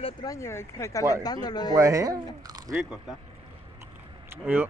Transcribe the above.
El otro año, recalentando lo de Pues, Rico está. Yo.